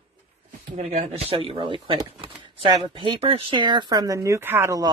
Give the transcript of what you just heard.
I'm going to go ahead and show you really quick. So I have a paper share from the new catalog.